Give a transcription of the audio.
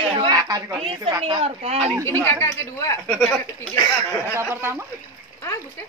Kakak Ini senior kan. Ini kakak kedua, kakak ketiga. Kakak pertama? Agus ya.